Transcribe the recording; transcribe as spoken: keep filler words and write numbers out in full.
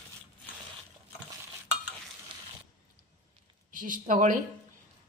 ಇಷ್ಟು ತಗೊಳ್ಳಿ.